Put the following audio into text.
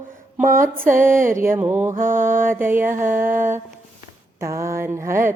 मात्सर्यमोहादयः। तान्।